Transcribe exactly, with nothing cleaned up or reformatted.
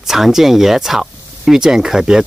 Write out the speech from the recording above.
常见野草，遇见可别。